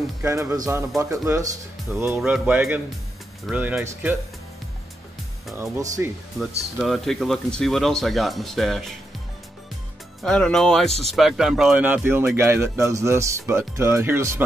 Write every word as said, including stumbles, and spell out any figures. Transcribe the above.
Kind of is on a bucket list. The little red wagon, a really nice kit. Uh, we'll see. Let's uh, take a look and see what else I got in the stash. I don't know, I suspect I'm probably not the only guy that does this, but uh, here's my